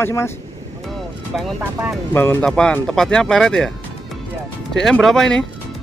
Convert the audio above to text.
Masih Mas? Banguntapan. Banguntapan. Tepatnya Pleret ya? Iya. CM berapa ini?